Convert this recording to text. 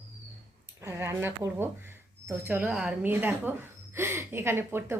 আর রান্না করব। তো চলো, আর মেয়ে দেখো এখানে পড়তে।